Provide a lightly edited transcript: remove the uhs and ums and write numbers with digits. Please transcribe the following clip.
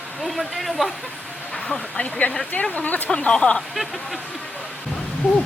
엄마 때려봐. 아니, 그게 아니라 째려보는 것처럼 나와. 오.